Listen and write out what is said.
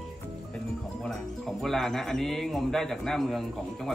เป็นของโบราณ ของโบราณนะ อันนี้งมได้จากหน้าเมืองของจังหวัด